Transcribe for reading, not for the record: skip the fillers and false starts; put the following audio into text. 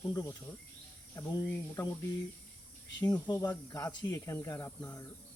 15 বছর এবং মোটামুটি সিংহভাগ গাছই এখানকার আপনার।